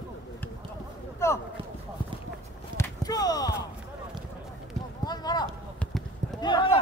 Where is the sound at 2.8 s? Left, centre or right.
Centre.